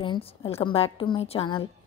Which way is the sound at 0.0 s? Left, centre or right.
Left.